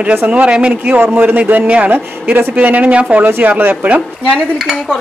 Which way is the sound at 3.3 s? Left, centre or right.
Right.